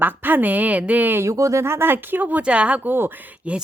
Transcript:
막판에 네, 요거는 하나 키워보자 하고.